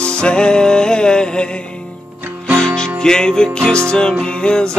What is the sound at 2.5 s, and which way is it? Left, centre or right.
Music, centre.